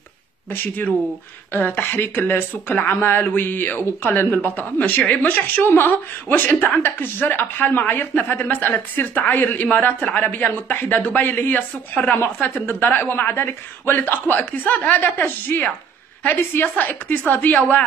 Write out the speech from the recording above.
باش يديروا تحريك سوق العمل ونقلل من البطالة. ماشي عيب، ماشي حشومه. واش انت عندك الجرأة بحال معايرتنا في هذه المسألة تصير تعاير الإمارات العربية المتحدة، دبي اللي هي سوق حره معفاه من الضرائب ومع ذلك ولت أقوى اقتصاد؟ هذا تشجيع، هذه سياسة اقتصادية.